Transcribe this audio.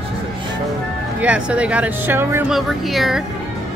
Yeah, so they got a showroom over here.